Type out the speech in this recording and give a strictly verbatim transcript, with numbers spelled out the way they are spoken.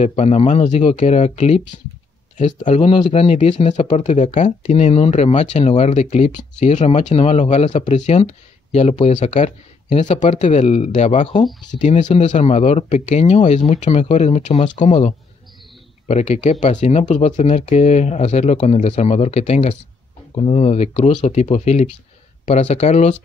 De Panamá nos dijo que era clips. Es, algunos Granny diez en esta parte de acá tienen un remache en lugar de clips. Si es remache, nomás lo jalas a presión, ya lo puedes sacar. En esta parte del, de abajo, si tienes un desarmador pequeño, es mucho mejor, es mucho más cómodo para que quepa. Si no, pues vas a tener que hacerlo con el desarmador que tengas, con uno de cruz o tipo Phillips. Para sacar los